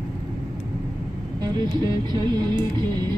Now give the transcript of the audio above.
से चल के।